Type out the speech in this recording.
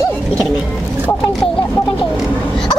You kidding me? 4.3, look, 4.3.